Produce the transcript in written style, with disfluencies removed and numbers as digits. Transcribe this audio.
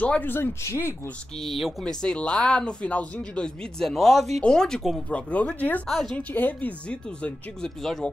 Episódios antigos que eu comecei lá no finalzinho de 2019, onde, como o próprio nome diz, a gente revisita os antigos episódios.